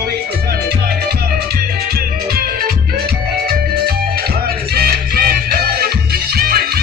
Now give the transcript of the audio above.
Sale, sale, sale. Sale, sale, sale, sale.